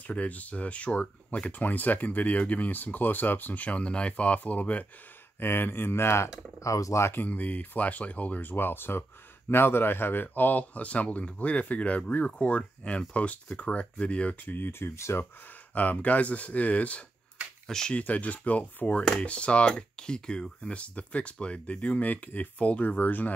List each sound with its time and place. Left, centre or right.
0.0 s speech: left
1.5 s speech: left
5.4 s speech: left
6.6 s speech: left
7.2 s speech: left
14.5 s speech: left
15.7 s speech: left
17.6 s speech: centre
17.9 s speech: left